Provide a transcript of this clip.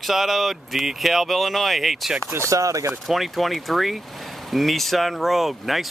Auto, DeKalb, Illinois. Hey, check this out. I got a 2023 Nissan Rogue. Nice.